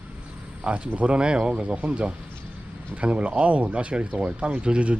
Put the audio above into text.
아, 좀 그러네요. 그래서 혼자 다녀볼라. 아우, 날씨가 이렇게 더워요. 땀이 줄줄줄.